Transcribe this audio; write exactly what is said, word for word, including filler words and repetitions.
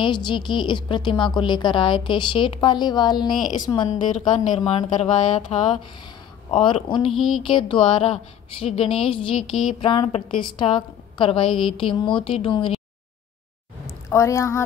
जी की इस प्रतिमा को लेकर आए थे। सेठ पालीवाल ने इस मंदिर का निर्माण करवाया था और उन्हीं के द्वारा श्री गणेश जी की प्राण प्रतिष्ठा करवाई गई थी मोती डूंगरी। और यहाँ।